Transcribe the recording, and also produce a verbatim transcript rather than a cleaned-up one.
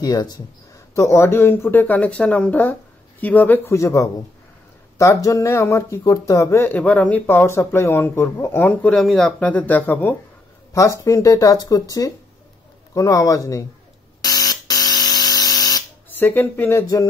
আছে। তো অডিও ইনপুটের কানেকশান আমরা কিভাবে খুঁজে পাবো, তার জন্যে আমার কি করতে হবে, এবার আমি power supply on করব। অন করে আমি আপনাদের দেখাবো। ফার্স্ট পিনটায় টাচ করছি, কোনো আওয়াজ নেই। সেকেন্ড পিনের জন্য।